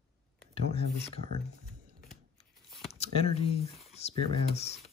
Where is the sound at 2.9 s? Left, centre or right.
Left.